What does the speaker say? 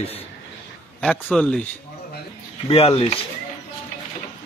41, 42।